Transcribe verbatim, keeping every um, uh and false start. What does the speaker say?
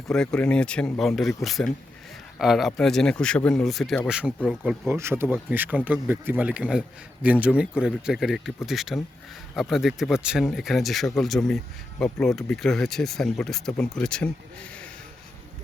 ক্রয় করে নিয়েছেন, বাউন্ডারি করছেন। আর আপনারা জেনে খুশি হবেন, নুরুল সিটি আবাসন প্রকল্প শতভাগ নিষ্কণ্টক ব্যক্তি মালিকানাধীন জমি ক্রয় বিক্রয়কারী একটি প্রতিষ্ঠান। আপনারা দেখতে পাচ্ছেন এখানে যে সকল জমি বা প্লট বিক্রয় হয়েছে, সাইনবোর্ড স্থাপন করেছেন।